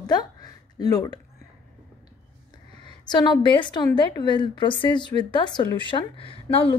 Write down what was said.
The load. So now based on that, we'll proceed with the solution. Now look.